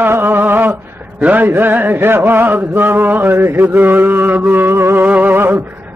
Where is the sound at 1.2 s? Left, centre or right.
Right.